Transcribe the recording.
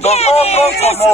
Nosotros como